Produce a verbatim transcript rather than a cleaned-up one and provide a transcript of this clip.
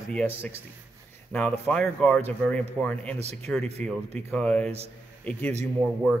The S sixty. Now the fire guards are very important in the security field because it gives you more work.